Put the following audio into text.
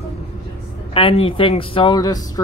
Anything SodaStream.